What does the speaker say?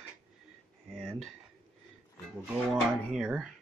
And it will go on here.